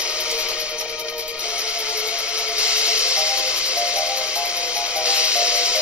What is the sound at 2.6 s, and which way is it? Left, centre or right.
Music, right.